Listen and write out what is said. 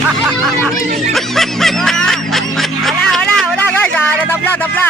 Wala, wala, wala guys. Tabla, tabla.